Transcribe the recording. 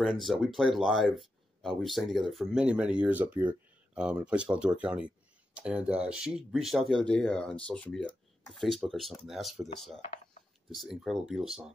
Friends, we played live. We've sang together for many, many years up here in a place called Door County. And she reached out the other day on social media, Facebook or something, to ask for this incredible Beatles song.